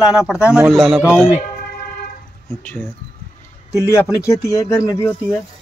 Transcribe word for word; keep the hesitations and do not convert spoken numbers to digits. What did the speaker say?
लाना पड़ता है हमारे मोल लाना पड़ता है। गाँव में। अच्छा। तिल्ली अपनी खेती है, घर में भी होती है।